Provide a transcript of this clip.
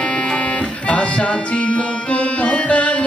আশা ছিল কোনো।